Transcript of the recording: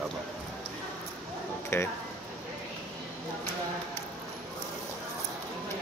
啊。OK。